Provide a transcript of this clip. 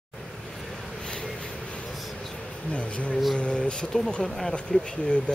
Nou, zo is er toch nog een aardig clubje bij.